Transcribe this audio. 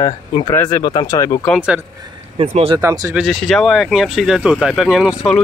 imprezy, bo tam wczoraj był koncert, więc może tam coś będzie się działo, a jak nie, przyjdę tutaj. Pewnie mnóstwo ludzi.